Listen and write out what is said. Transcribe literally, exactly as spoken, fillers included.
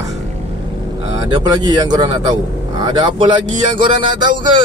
Ada apa lagi yang korang nak tahu? Ada apa lagi yang korang nak tahu ke?